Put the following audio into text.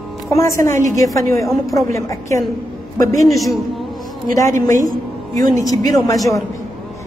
Commencé naa liggéey fan yooyu, amu problème ak kenn, ba benn jour ñu daal di may yónni ci bureau major bi.